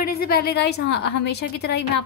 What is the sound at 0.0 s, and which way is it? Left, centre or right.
A woman's voice, left.